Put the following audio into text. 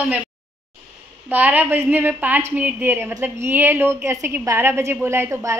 12 बजने में 5 मिनट देर है, मतलब ये लोग ऐसे कि 12 बजे बोला है तो 12।